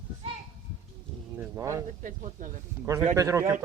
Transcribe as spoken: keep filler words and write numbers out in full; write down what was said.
Не знаю. П'ять год, наверное. Кожних п'ять років.